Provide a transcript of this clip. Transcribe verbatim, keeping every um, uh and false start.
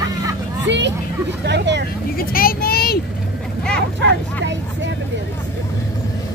See? Right there. You can take me. I'll turn state's evidence.